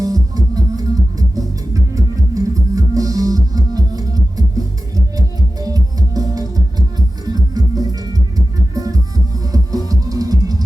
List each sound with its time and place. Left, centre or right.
0.0 s music: right